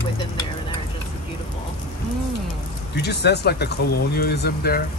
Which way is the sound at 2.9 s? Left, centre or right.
Left.